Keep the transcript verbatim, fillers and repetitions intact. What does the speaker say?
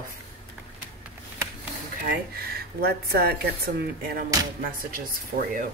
Okay, let's uh, get some animal messages for you.